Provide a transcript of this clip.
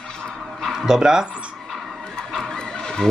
Dobra.